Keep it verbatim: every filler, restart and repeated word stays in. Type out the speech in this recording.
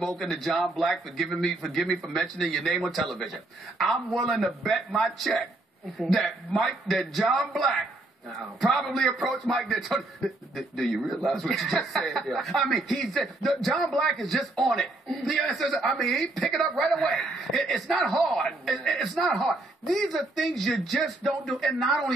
Spoken to John Black, forgiving me, forgive me for mentioning your name on television. I'm willing to bet my check mm-hmm. that Mike, that John Black Uh-oh. probably approached Mike D'Antoni. Do, do you realize what you just said? Yeah. I mean, he's the, John Black is just on it. I mean, he pick it up right away. It, it's not hard. It, it's not hard. These are things you just don't do. And not only